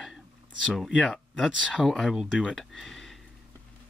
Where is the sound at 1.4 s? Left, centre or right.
Centre.